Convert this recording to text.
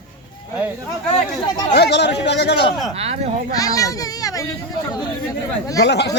এই গলা রশি টাকা কেন? গলা।